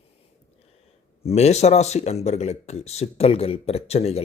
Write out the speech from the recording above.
மேசராசி அன்பர்களுக்கு சிக்கல்கள், பிரச்சனைகள்.